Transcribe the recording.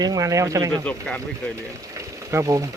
ลี้ยงมาแล้วใช่ไหมครับ ประสบการณ์ไม่เคยเลี้ยง ครับผม